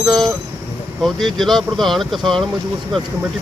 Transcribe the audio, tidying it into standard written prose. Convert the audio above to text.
فوجی، ضلع پردھان، کسان مزدور سنگھرش کمیٹی۔